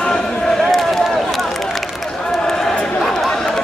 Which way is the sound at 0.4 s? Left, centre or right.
Centre.